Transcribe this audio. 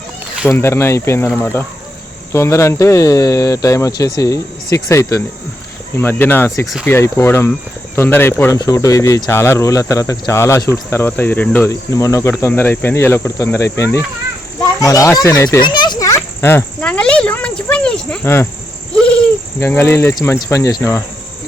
తొందరనే అయిపోయింది అనమాట. తొందర అంటే టైం వచ్చేసి 6 అవుతుంది. ఈ మధ్యన 6కి అయిపోవడం, తొందర అయిపోవడం షూట్. ఇది చాలా రోజుల తర్వాత, చాలా షూట్స్ తర్వాత ఇది రెండోది. మొన్న ఒకటి తొందర అయిపోయింది, ఇలా ఒకటి తొందర అయిపోయింది. మా లాస్ట్ అయితే గంగలీలు మంచి పని చేసిన. గంగలీలు తెచ్చి మంచి పని చేసినావా?